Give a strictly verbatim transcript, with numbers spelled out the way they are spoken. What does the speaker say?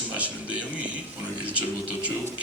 말씀하시는 내용이 오늘 일 절부터 쭉.